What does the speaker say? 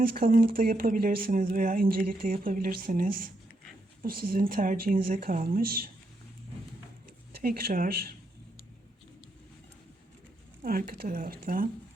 Kalınlıkta yapabilirsiniz veya incelikte yapabilirsiniz. Bu sizin tercihinize kalmış. Tekrar arka taraftan.